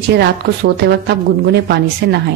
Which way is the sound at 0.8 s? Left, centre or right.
Right.